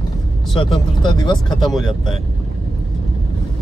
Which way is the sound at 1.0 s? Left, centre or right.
Centre.